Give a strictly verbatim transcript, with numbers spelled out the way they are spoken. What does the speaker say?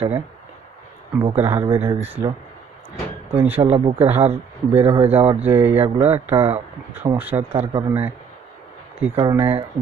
বুকের হাড় বের হয়ে গেছিলো। তো ইনশাল্লাহ বুকের হাড় বের হয়ে যাওয়ার যে ইয়াগুলো একটা সমস্যা, তার কারণে কী কারণে।